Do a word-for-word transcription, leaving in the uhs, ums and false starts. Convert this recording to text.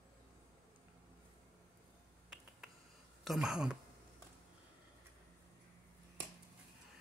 Tomahawk.